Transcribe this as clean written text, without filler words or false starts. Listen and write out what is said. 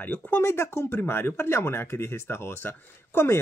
Kouamé da comprimario, parliamone anche di questa cosa. Kouamé.